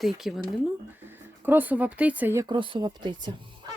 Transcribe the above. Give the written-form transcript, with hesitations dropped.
які вони. Ну, кросова птиця є кросова птиця.